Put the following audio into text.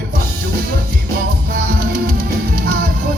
ฟังจุดรถที่ออกมา อ้ายคน